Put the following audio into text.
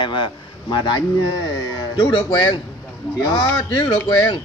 Mà đánh chú được quyền. Đó, chiếu được quyền.